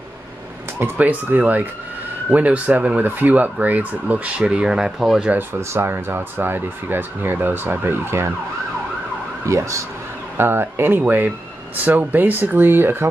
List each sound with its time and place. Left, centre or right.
0.7 s speech: right; by 5.3 s centre
5.8 s speech: right
9.5 s speech: right
10.3 s speech: right